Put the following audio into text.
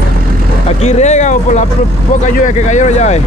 Aquí riega o por la poca lluvia que cayeron ya.